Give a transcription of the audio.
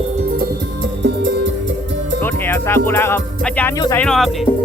รถแห่ซากุระครับ อาจารย์อยู่ไสเนาะครับนี่